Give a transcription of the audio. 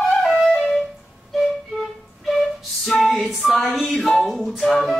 雪洗老塵。